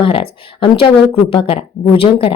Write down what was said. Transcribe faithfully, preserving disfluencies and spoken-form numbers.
महाराज, आमच्यावर कृपा करा, भोजन करा.